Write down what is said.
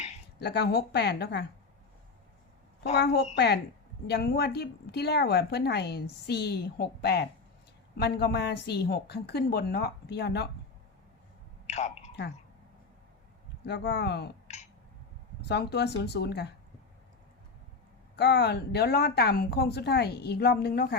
แล้วก็ 68 เนาะค่ะ เพราะว่า 68 อย่างงวดที่แล้วอ่ะ เพิ่นให้ 468 มันก็มา 46 ข้างขึ้นบนเนาะพี่ยอดเนาะ ครับ ค่ะ แล้วก็สองตัว 00 ค่ะ ก็เดี๋ยวรอตามโค้งสุดท้ายอีกรอบนึงเนาะค่ะ